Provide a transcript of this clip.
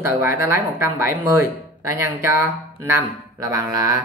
Tự vậy ta lấy 170 ta nhân cho 5 là bằng là.